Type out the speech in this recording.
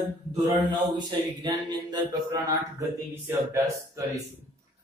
ધોરણ 9 વિષય વિજ્ઞાનની અંદર પ્રકરણ 8 ગતિ વિશે અભ્યાસ કરીશું.